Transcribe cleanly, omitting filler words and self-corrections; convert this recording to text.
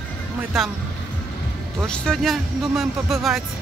Мы там тоже сегодня думаем побывать.